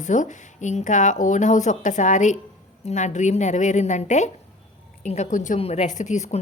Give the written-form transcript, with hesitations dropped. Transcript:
ఇంకా own house ఒక్కసారి నా డ్రీమ్ నెరవేరిందంటే ఇంకా కొంచెం రెస్ట్ తీసుకుంటాను.